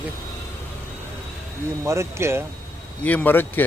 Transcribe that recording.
ಈ ಮರಕ್ಕೆ.